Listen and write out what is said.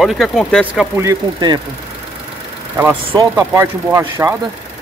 Olha o que acontece com a polia com o tempo. Ela solta a parte emborrachada.